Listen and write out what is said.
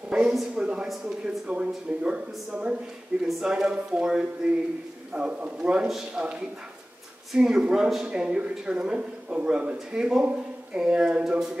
Coins for the high school kids going to New York this summer. You can sign up for the a brunch, senior brunch and euchre tournament over on the table. And don't forget.